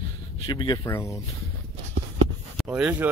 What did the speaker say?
Should be good for another one. Well, here's your